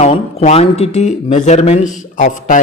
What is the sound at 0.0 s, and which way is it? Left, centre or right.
Speech, left.